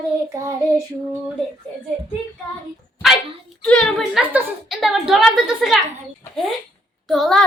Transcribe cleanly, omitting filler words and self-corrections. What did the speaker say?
কারে সুরে যেতে কারে। আই, তুই এর উপর নাচতাছিস, এন্দা আবার ডলার দিতেছে গা। ডলার।